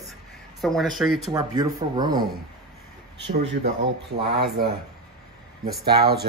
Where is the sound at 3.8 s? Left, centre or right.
Right.